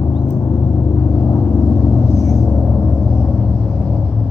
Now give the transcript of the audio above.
(no speech)